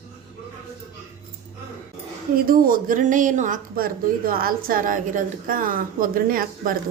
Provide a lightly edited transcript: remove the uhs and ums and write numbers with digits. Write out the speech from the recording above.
ಇದು ಒಗ್ಗರಣೆ ಏನು ಹಾಕಬಾರ್ದು, ಇದು ಹಾಲು ಸಾರು ಆಗಿರೋದ್ರಕ್ಕೆ ಒಗ್ಗರಣೆ ಹಾಕಬಾರ್ದು.